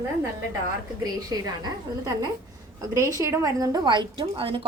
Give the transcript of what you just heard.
നല്ല dark grey ഷെയ്ഡാണ്. അതിൽ തന്നെ ഗ്രേ ഷെയ്ഡും വരുന്നുണ്ട്, വൈറ്റും അതിന്.